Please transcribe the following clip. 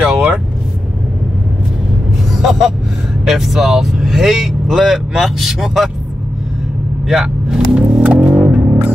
Hoor. F12 helemaal zwart. Ja.